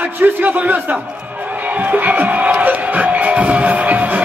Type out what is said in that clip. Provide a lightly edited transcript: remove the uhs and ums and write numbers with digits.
球種が飛びました。